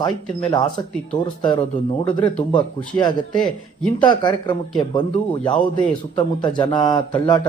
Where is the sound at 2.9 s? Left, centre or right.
Centre.